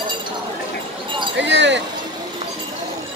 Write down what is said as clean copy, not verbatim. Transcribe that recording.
এই যে।